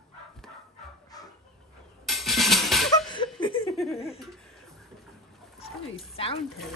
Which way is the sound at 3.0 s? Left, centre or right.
Centre.